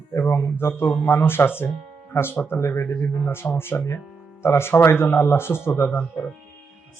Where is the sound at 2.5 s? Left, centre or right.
Left.